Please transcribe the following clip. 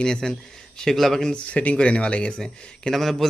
কিনেছেন সেগুলো আবার কিন্তু সেটিং করে নেওয়া লেগেছে। কিন্তু আপনারা।